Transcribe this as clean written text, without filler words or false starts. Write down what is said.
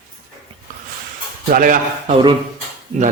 झालं का आवरून? झालं.